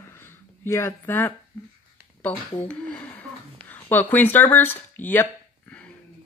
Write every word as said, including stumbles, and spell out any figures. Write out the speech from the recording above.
Yeah, that bubble. Well, Queen Starburst? Yep.